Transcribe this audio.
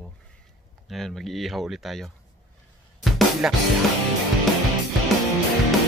Ngayon, mag-iihaw ulit tayo. Tilapia.